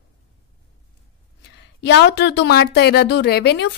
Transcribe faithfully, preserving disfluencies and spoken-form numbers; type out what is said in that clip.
ಯಾವ್ದ್ರದ್ದು ಮಾಡ್ತಾ ಇರೋದು? ರೆವೆನ್ಯೂ.